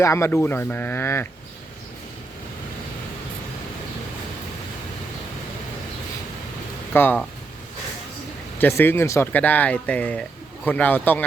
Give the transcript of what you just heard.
เอามาดูหน่อยมา ก็ จะซื้อเงินสดก็ได้ แต่คนเราต้อง